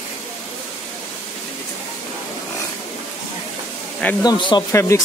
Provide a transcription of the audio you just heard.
একদম soft fabrics.